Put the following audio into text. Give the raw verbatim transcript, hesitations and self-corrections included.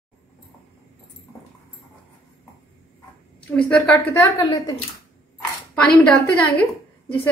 अब इस तरह काट के तैयार कर लेते हैं। पानी में डालते जाएंगे जिससे।